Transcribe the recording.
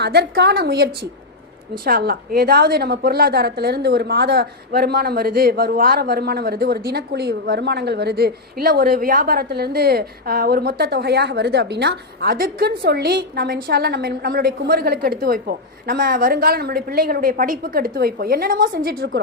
அதற்கான முயற்சி இன்ஷா அல்லாஹ். ஏதாவது நம்ம பொருளாதாரத்திலிருந்து ஒரு மாத வருமானம் வருது, ஒரு வார வருமானம் வருது, ஒரு தினக்கூலி வருமானங்கள் வருது, இல்லை ஒரு வியாபாரத்திலிருந்து ஒரு மொத்த தொகையாக வருது அப்படின்னா அதுக்குன்னு சொல்லி நம்ம இன்ஷா அல்லாஹ் நம்மளுடைய குமர்களுக்கு எடுத்து வைப்போம், நம்ம வருங்கால நம்மளுடைய பிள்ளைகளுடைய படிப்புக்கு எடுத்து வைப்போம், என்னென்னமோ செஞ்சுட்டு இருக்கிறோம்.